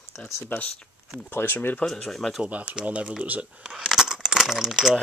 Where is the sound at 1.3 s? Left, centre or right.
Left.